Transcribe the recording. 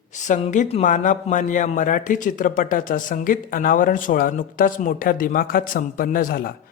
संगीत मानापमान या मराठी चित्रपटाचा संगीत अनावरण सोहळा नुकताच मोठ्या दिमाखात संपन्न झाला.